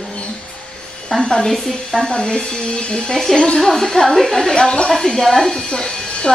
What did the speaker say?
Tanpa basic di fashion sama sekali, tapi Allah kasih jalan.